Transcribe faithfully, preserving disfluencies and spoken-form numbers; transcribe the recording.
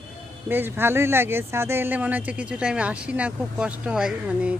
বেশ ভালোই লাগে। ছাদে এলে মনে হচ্ছে কিছু টাইম আসি না, খুব কষ্ট হয় মানে।